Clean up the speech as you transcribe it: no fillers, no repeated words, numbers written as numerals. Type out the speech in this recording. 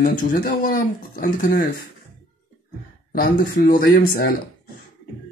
المنتوج هذا هو راه عندك هنايا، راه عندك في الوضعية مسألة.